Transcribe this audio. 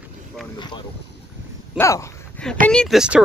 Your phone in the puddle. No, I need this to